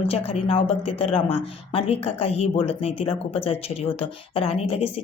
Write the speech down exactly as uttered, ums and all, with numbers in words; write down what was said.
खाली नाव बघते तर रमा. मालविका काहीही बोलत नाही. तिला खूपच आश्चर्य होतं. राणी लगेच.